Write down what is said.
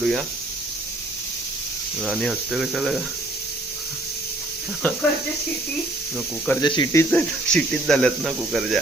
या आणि हसते कशाला? कुकरच्या शिटी. कुकरच्या शिटीच आहेत, शिटीच झाल्यात ना कुकरच्या.